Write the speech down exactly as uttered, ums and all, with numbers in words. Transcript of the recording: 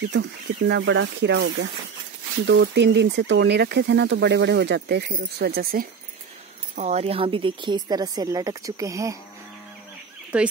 ये तो कितना बड़ा खीरा हो गया, दो तीन दिन से तोड़ने रखे थे ना तो बड़े बड़े हो जाते हैं फिर उस वजह से। और यहाँ भी देखिए इस तरह से लटक चुके हैं। तो इस।